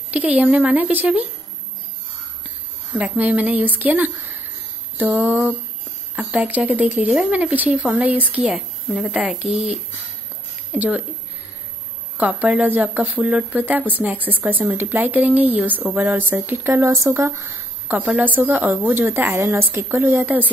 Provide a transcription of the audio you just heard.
ठीक है, ये हमने माना है पीछे भी, बैक में भी मैंने यूज़ किया ना, तो आप बैक जाके देख लीजिएगा, मैंने पीछे ये फॉर्मूला यूज़ किया है। मैंने बताया कि जो कॉपर लॉस जो आपका फुल लोड पे होता है आप उसमें एक्स स्क्वायर से मल्टीप्लाई करेंगे, ये उस ओवरऑल सर्किट का लॉस होगा, कॉपर लॉस होगा, और वो जो होता है आयरन लॉस के इक्वल हो जाता है। उसी।